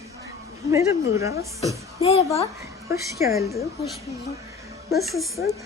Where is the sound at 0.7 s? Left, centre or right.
Centre.